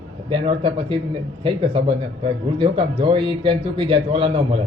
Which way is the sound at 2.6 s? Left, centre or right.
Right.